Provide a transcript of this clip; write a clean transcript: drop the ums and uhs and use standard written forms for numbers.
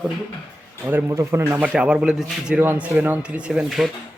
করব। আমাদের মুঠোফোনের নাম্বারটি আবার বলে দিচ্ছি, 0171374।